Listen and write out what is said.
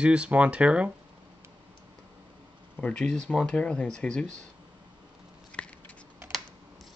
Jesus Montero. Or Jesus Montero, I think it's Jesus.